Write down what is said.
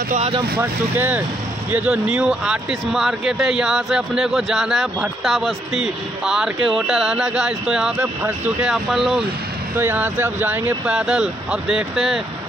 तो आज हम फंस चुके हैं। ये जो new artist market है, यहाँ से अपने को जाना है भट्टा बस्ती RK hotel है ना गाइस। तो यहाँ पे फंस चुके हैं अपन लोग। तो यहाँ से अब जाएंगे पैदल, अब देखते हैं।